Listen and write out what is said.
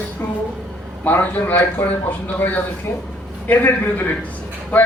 একটু মানুষজন লাইক করে, পছন্দ করে যাদেরকে, এদের বিরুদ্ধে লিখতেছে। তো।